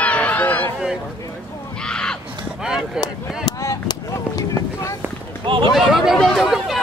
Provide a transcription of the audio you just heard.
Go, go, go, go, go.